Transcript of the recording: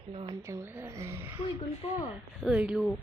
นอนจังเลย อุ้ยคุณพ่อ เฮ้ยลูก